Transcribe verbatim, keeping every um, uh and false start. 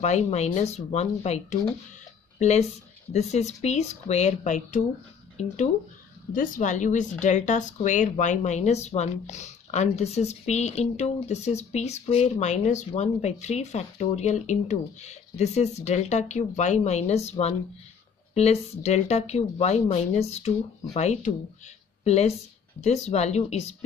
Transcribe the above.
Y minus one by two plus this is p square by two into this value is delta square y minus one, and this is p into this is p square minus one by three factorial into this is delta cube y minus one plus delta cube y minus two by two plus this value is